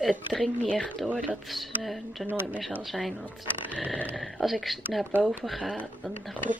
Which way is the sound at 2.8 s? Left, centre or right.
Centre.